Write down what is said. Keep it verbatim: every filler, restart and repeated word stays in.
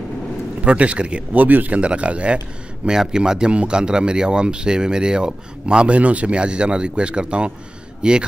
Protest करके, वो भी उसके अंदर रखा गया है। मैं आपके माध्यम मुखांतरा मेरी आवाम से, मेरे माँ बहनों से मैं आज जाना रिक्वेस्ट करता हूँ, ये एक।